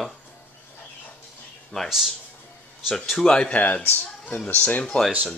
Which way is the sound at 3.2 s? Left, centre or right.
Left.